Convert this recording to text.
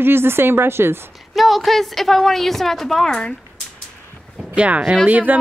Use the same brushes. No, because if I want to use them at the barn. Yeah, and leave them